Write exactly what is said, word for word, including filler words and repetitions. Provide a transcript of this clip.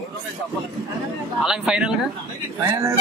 అలాగే ఫైనల్ గా? ఫైనల్.